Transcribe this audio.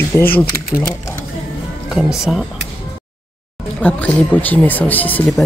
Beige ou du blanc, comme ça. Après les bodys, mais ça aussi c'est les.